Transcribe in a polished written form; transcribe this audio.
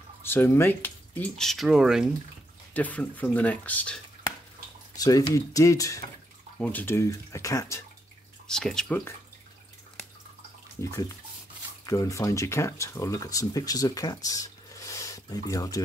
So make each drawing different from the next. So if you did want to do a cat sketchbook, you could go and find your cat or look at some pictures of cats. Maybe I'll do